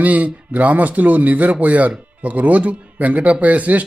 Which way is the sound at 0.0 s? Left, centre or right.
Right.